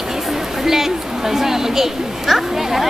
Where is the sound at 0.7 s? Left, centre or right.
Centre.